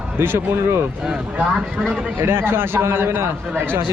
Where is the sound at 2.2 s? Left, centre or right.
Right.